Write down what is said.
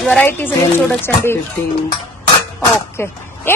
Varieties అన్ని చూడొచ్చండి. 15. Okay.